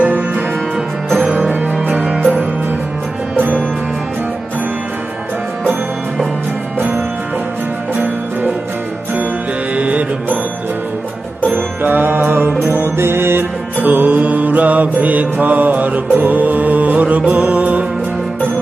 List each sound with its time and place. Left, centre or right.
0.0 s music: right
6.7 s music: right
9.7 s music: right
11.4 s music: right
13.7 s mantra: right